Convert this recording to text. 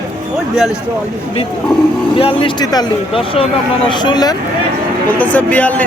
ওই 42। 42-43। দর্শক, আপনারা শুনলেন, বলতেছে 42।